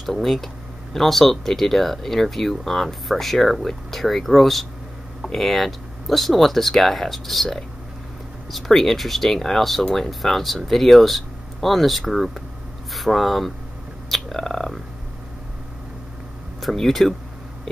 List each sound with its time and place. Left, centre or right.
0.0 s speech: centre
16.6 s speech: centre